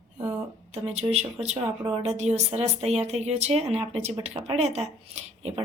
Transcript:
તમે જોઈ શકો છો, આપણો અડદિયો સરસ તૈયાર થઈ ગયો છે અને આપણે જે બટકા પાડ્યા હતા એ પણ.